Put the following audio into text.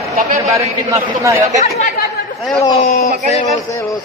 Nyebarin fitnah-fitnah ya. Selo, selo, selo.